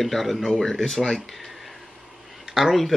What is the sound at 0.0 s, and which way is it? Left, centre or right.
Speech, centre.